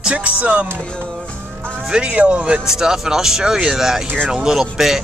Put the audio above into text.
Took some video of it and stuff, and I'll show you that here in a little bit.